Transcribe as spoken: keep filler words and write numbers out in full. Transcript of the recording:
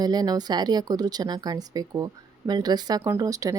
ಆಮೇಲೆ ನಾವು ಸ್ಯಾರಿ ಹಾಕಿದ್ರು ಚೆನ್ನಾಗಿ ಕಾಣಿಸ್ಬೇಕು, ಆಮೇಲೆ ಡ್ರೆಸ್ ಹಾಕೊಂಡ್ರು ಅಷ್ಟೇ.